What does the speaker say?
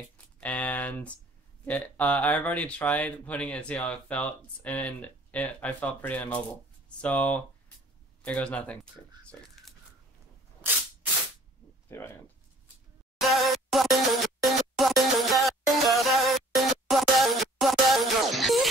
And I've already tried putting it to see how it felt, and I felt pretty immobile. So here goes nothing. So, see my hand.